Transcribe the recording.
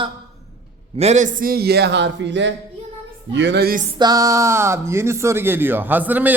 Neresi Y harfiyle? Yunanistan. Yunanistan. Yeni soru geliyor. Hazır mıyız?